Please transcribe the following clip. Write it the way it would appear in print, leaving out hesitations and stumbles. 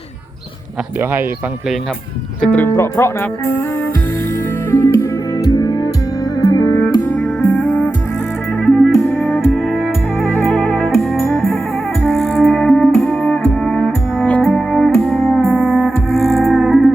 อ่ะเดี๋ยวให้ฟังเพลงครับกระตรึมเพราะๆนะครับ